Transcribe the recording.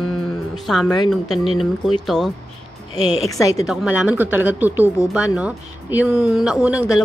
Summer, nung tinanim ko ito, eh, excited ako malaman kung talaga tutubo ba, no? Yung naunang